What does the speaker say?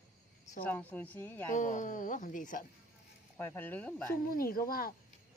204 ยายบอก เออ หั่นดิซั่น ข่อยพันลืมบาด ซุมื้อนี้ก็ว่า